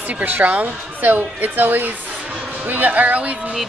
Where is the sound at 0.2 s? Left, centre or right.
Right.